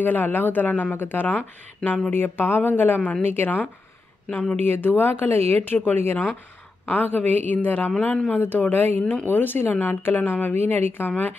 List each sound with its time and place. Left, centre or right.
0.0 s a woman's voice: left
4.3 s speech: left
4.7 s a woman's voice: left
9.3 s a woman's voice: left